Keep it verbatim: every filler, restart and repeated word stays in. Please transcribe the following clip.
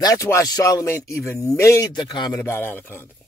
That's why Charlamagne even made the comment about Anaconda.